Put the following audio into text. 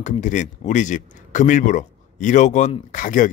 만큼 드린 우리 집 금일부로 1억 원 가격에.